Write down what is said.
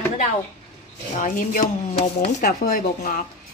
Tới đâu. Rồi thêm vô một muỗng cà phê bột ngọt.